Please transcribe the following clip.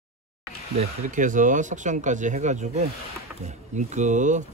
네, 이렇게 해서 석션까지 해가지고, 네, 잉크.